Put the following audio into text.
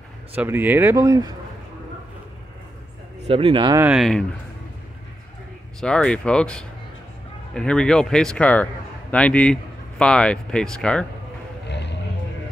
78, I believe. 79. Sorry, folks. And here we go, pace car. 95 pace car.